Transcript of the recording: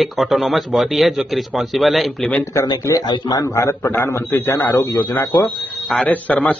एक autonomous body है जो कि रिस्पॉन्सिबल है इंप्लीमेंट करने के लिए आयुष्मान भारत प्रधानमंत्री जन आरोग्य योजना को। RS Sharma.